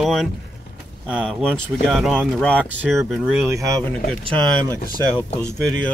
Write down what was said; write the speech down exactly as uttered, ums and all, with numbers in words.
Going. Uh, once we got on the rocks here, been really having a good time. Like I said, I hope those videos.